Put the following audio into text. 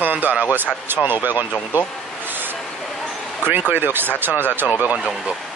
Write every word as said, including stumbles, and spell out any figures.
원도 안 하고 사천오백 원 정도? Green curry도 역시 사천 원, 사천오백 원 정도.